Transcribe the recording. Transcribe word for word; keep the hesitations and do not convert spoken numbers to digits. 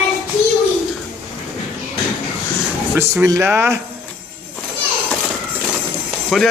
الكيوي. بسم الله. خد.